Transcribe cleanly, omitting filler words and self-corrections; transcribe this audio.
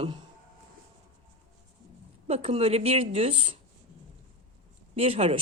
Bakın böyle bir düz, bir haroşa.